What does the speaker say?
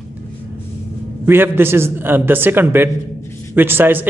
We have this is the second bed, which size